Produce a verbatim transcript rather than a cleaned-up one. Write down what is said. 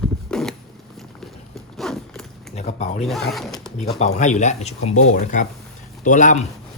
ในกระเป๋านี่นะครับ มีกระเป๋าให้อยู่แล้วในชุด combo นะครับ ตัวลำ